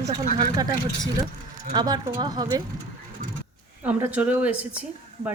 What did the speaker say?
তখন ধান কাটা হচ্ছিল, আবার রোয়া হবে। আমরা চলেও এসেছি।